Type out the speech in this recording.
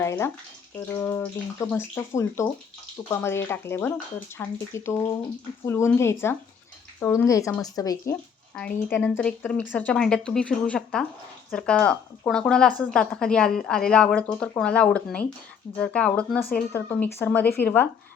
तळायला. तर डिंक मस्त फुलतो तुपामध्ये टाकल्यावर, तर छानपैकी तो फुलवून घ्यायचा, तळून घ्यायचा मस्तपैकी. आणि त्यानंतर एकतर मिक्सरच्या भांड्यात तुम्ही फिरवू शकता. जर का कोणाकोणाला असंच दाताखाली आलेला आवडतो, तर कोणाला आवडत नाही. जर का आवडत नसेल तर तो मिक्सरमध्ये फिरवा.